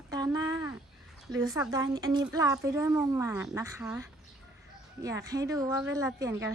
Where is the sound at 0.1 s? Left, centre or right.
Centre.